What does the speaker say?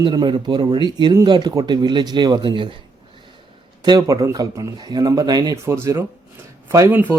போகிற வழி இருங்காட்டுக்கோட்டை வில்லேஜ்லேயே வருதுங்க. இது தேவைப்படுறவங்க கால் பண்ணுங்கள். என் நம்பர் 984051.